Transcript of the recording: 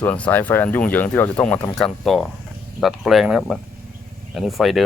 ส่วนสายไฟอันยุ่งเหยิงที่เราจะต้องมาทำการต่อดัดแปลงนะครับ อันนี้ไฟเดิม